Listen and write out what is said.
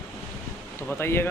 तो बताइएगा।